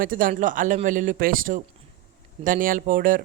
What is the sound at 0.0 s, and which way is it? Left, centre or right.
Speech, right.